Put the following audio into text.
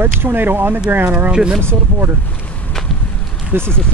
Large tornado on the ground around the Minnesota border. This is the